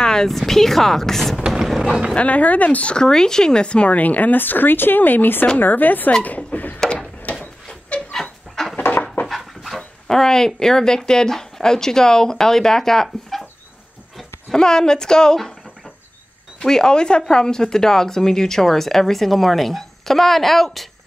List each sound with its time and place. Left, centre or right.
0.0 s speech: centre
1.5 s a sound: centre
2.1 s speech: left
2.9 s speech: centre; by 6.1 s left
6.2 s a sound: left
6.9 s a sound: left
8.1 s dog: centre
8.7 s a sound: left
9.3 s dog: centre
9.8 s speech: centre
14.5 s speech: centre
16.5 s speech: centre